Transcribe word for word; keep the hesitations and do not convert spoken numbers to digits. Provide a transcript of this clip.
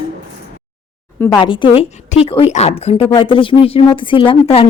বাড়িতে ঠিক ওই আধ ঘন্টা পঁয়তাল্লিশ মিনিটের মতো ছিলাম, তার।